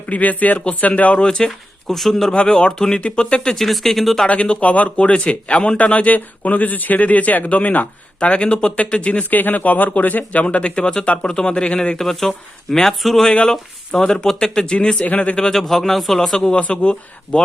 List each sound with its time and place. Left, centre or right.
0.1 s speech: left; by 2.3 s centre
2.3 s speech: left
3.2 s speech: left
3.4 s speech: centre
4.3 s speech: left
9.3 s speech: left
10.4 s speech: left
11.9 s speech: centre
13.5 s speech: centre
15.0 s speech: left
15.5 s speech: centre
16.4 s speech: left